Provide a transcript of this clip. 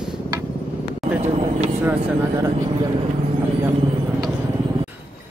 चलते चलते खूबसूरत सा नज़ारा दिख गया मेरे को, अभी आपको दिखाता हूँ।